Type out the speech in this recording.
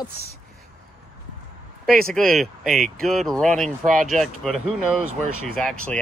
That's basically a good running project, but who knows where she's actually